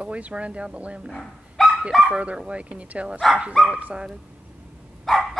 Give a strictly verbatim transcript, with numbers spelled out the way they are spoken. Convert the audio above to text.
Always running down the limb now, getting further away. Can you tell that's why she's all excited?